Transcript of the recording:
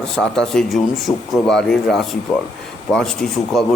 27শে June শুক্রবারের রাশিফল। পাঁচটি সুখবর।